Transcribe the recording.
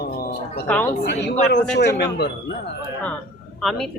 Council You were also a member, না? হ্যাঁ, আমি।